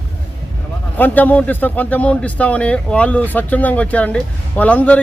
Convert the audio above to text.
కొంత అమౌంట్ ఇస్తాం, కొంత అమౌంట్ ఇస్తామని వాళ్ళు స్వచ్ఛందంగా వచ్చారండి. వాళ్ళందరికీ.